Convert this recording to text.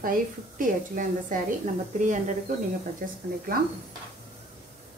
550 ஆக்சுவலாக இந்த சாரீ நம்ம 300க்கு நீங்கள் பர்ச்சேஸ் பண்ணிக்கலாம்.